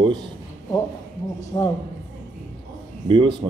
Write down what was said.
O, Bog slav. Bili smo.